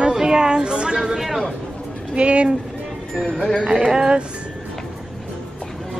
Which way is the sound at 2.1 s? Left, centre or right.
Right.